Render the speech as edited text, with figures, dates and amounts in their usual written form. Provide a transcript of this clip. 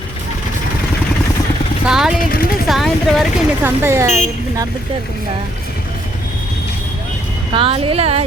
காலையிலேருந்து சாயந்தரம் வரைக்கும் இங்கே சந்தை இருந்து நடந்துக்கிட்டே இருக்குங்க. காலையில்.